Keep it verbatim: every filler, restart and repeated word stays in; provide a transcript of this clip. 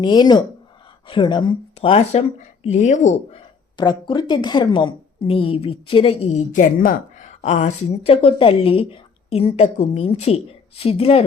నేను. రుణం పాశం లేవు, ప్రకృతి ధర్మం నీవిచ్చిన ఈ జన్మ. ఆశించకు తల్లి ఇంతకు మించి శిథిల.